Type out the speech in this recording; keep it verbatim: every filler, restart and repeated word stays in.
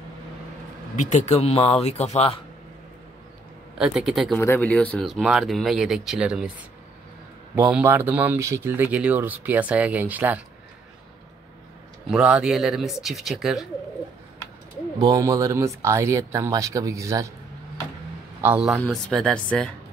Bir takım mavi kafa. Öteki takımı da biliyorsunuz. Mardin ve yedekçilerimiz. Bombardıman bir şekilde geliyoruz piyasaya gençler. Muradiyelerimiz çift çakır. Boğmalarımız ayrıyetten başka bir güzel. Allah nasip ederse.